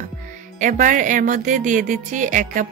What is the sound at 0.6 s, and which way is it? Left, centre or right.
A woman's voice, right.